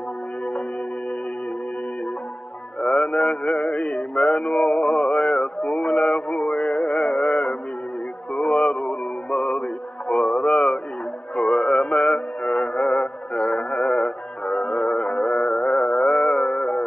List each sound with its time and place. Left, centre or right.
2.9 s music: left
4.5 s a sound: left
6.8 s music: left